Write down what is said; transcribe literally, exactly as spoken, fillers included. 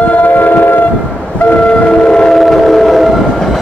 (no speech)